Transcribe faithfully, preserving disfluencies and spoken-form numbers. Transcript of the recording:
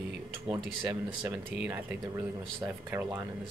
twenty-seven to seventeen. I think they're really gonna stifle Carolina in this.